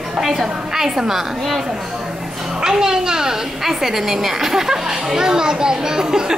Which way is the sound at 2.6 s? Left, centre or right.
Centre.